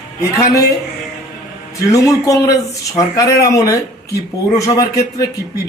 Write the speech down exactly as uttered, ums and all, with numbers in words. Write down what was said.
এখানে তৃণমূল কংগ্রেস সরকারের আমলে কি পৌরসভার ক্ষেত্রে কি।